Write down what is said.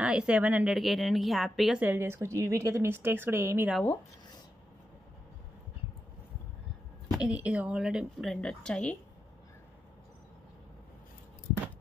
700కి 800కి హ్యాపీగా సేల్ చేసుకోవచ్చు. వీటికైతే మిస్టేక్స్ కూడా ఏమీ రావు. ఇది ఆల్రెడీ రెండు వచ్చాయి.